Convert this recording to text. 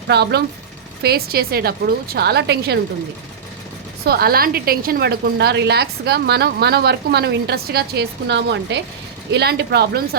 Problem face చేసేటప్పుడు చాలా tension ఉంటుంది. సో అలాంటి టెన్షన్ పడకుండా రిలాక్స్గా మనం మన వర్క్ మనం ఇంట్రెస్ట్గా చేసుకున్నాము అంటే ఇలాంటి ప్రాబ్లమ్స్.